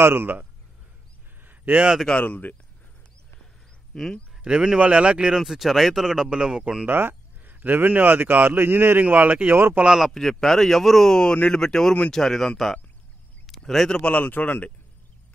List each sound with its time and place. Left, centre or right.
0.0 s speech: right
1.4 s a sound: right
2.2 s speech: left
3.9 s speech: centre
4.4 s speech: centre
5.4 s speech: centre
6.9 s a sound: right
7.6 s speech: right
9.8 s speech: centre
10.1 s speech: centre
13.5 s a sound: centre
13.8 s speech: left
14.2 s speech: left